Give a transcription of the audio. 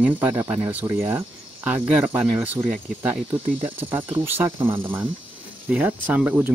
Pada panel surya agar panel surya kita itu tidak cepat rusak teman-teman. Lihat sampai ujung.